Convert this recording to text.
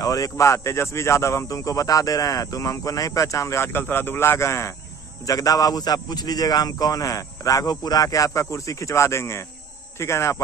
और एक बात तेजस्वी यादव, हम तुमको बता दे रहे हैं, तुम हमको नहीं पहचान रहे, आजकल थोड़ा दुबला गए हैं। जगदा बाबू से आप पूछ लीजिएगा हम कौन है, राघोपुरा के आपका कुर्सी खिंचवा देंगे, ठीक है ना।